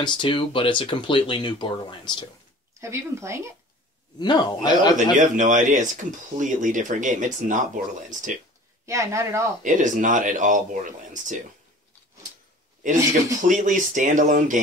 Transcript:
2, but it's a completely new Borderlands 2. Have you been playing it? No. No, then you have no idea. It's a completely different game. It's not Borderlands 2. Yeah, not at all. It is not at all Borderlands 2. It is a completely standalone game.